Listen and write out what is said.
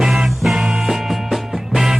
(no speech)